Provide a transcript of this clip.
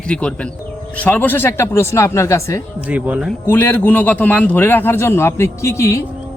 বিক্রি করবেন। সর্বশেষ একটা প্রশ্ন আপনার কাছে। জি বলেন। কুলের গুণগত মান ধরে রাখার জন্য আপনি কি কি